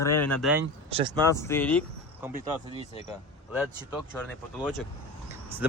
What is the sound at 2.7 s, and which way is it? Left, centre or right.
Speech, centre.